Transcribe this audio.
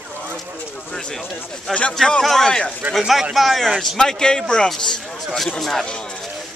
Where is he? Jeff Cohen with Mike Myers, Mike Abrams. It's a different match.